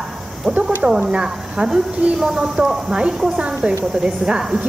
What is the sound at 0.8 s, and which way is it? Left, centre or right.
A woman's voice, centre.